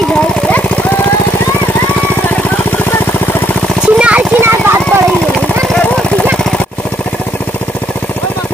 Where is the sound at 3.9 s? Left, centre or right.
Right.